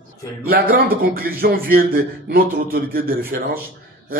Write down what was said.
La grande conclusion vient de notre autorité de référence.